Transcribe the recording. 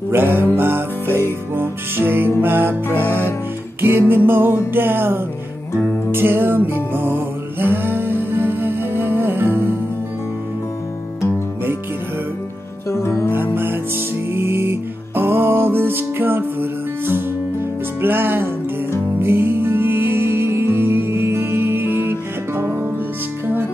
Rattle my faith, won't you shake my pride? Give me more doubt, tell me more lies. Make it hurt so I might see all this confidence is blinding me. All this confidence.